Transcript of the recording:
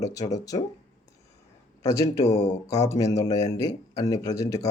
చూడొచ్చు. ప్రజెంట్ కాపు మీద ఉన్నాయండి అన్ని. ప్రజెంట్.